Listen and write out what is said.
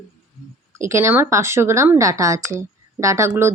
এখানে আমার 500 গ্রাম ডাটা আছে। ডাটাগুলো।